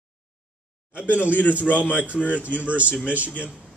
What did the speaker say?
I've been a leader throughout my career at the University of Michigan.